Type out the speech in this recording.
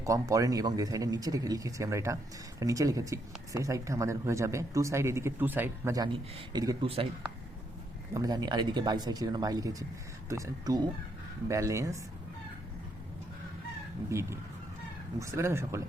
কম পড়েনি এবং যে সাইডে নিচে রেখে লিখেছি, আমরা এটা নিচে লিখেছি, সেই সাইডটা আমাদের হয়ে যাবে টু সাইড। এদিকে টু সাইড আমরা জানি, এদিকে টু সাইড আমরা জানি, আর এদিকে বাই সাইড, সেজন্য বাই লিখেছি। তো two balance BD. বুঝতে পেরেছো সকলে?